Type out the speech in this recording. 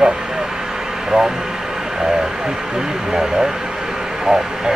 From 15 model of.